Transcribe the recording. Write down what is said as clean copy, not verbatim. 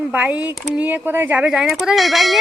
Bike নিয়ে কোথায় যাবে জানি না, কোথায় যাবে বাইক নিয়ে?